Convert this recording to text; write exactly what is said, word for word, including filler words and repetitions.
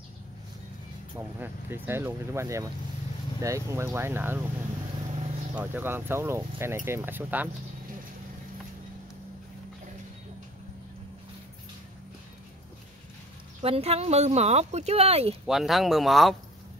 Bông ha, khi thế luôn chú anh em ơi. Để cũng quay quái nở luôn ha. Rồi cho con số luôn, cây này cây mã số tám. Hoành thân mười một cô chú ơi. Hoành thân mười một.